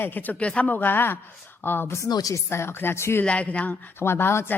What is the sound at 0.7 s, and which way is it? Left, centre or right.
A woman's voice, left.